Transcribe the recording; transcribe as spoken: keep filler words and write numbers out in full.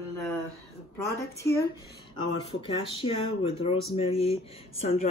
Uh, product here, our focaccia with rosemary, sun-dried.